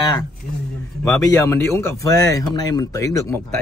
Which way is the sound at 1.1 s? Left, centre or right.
Centre.